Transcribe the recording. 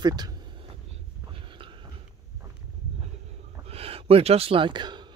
It. We're just like